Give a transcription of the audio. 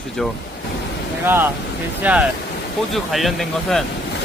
주시죠. 제가 제시할 호주 관련된 것은.